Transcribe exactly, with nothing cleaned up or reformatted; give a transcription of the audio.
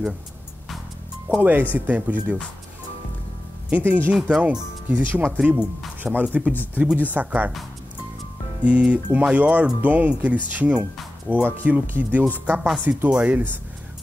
Qual é esse tempo de Deus? Entendi então que existia uma tribo chamada tribo de, tribo de Issacar. E o maior dom que eles tinham, ou aquilo que Deus capacitou a eles,